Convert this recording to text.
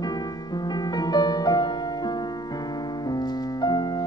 (no speech)